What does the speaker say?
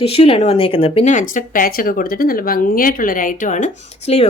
ടിഷ്യൂലാണ് വന്നേക്കുന്നത്. പിന്നെ അജ്രക് പാച്ച് ഒക്കെ കൊടുത്തിട്ട് നല്ല ഭംഗിയായിട്ടുള്ളൊരു ഐറ്റമാണ്. സ്ലീവ്.